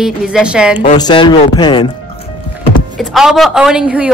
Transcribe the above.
Musician. Or Samuel Payne. It's all about owning who you